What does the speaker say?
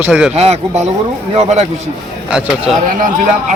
সাইজের। হ্যাঁ, খুব ভালো গরু, নিয়েও বেড়া খুশি। আচ্ছা আচ্ছা। আর এনে আনছিলাম।